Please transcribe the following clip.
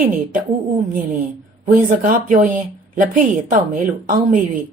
နေတဦးဦးမြင်လျှင်ဝင်စကားပြောရင်းလက်ဖက်ရည်သောက်မယ်လို့အောက်မေ့၍